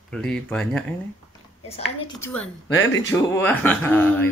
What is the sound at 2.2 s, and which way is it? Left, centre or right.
Speech, centre.